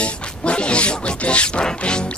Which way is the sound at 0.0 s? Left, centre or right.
Left.